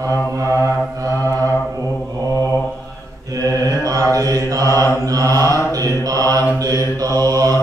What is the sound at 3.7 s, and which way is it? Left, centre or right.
Mantra, right.